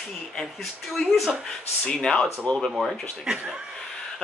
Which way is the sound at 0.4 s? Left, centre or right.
Centre.